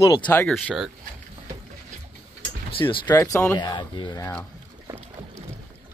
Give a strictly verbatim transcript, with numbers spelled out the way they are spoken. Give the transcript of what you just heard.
Little tiger shark. See the stripes on him? Yeah, I do now.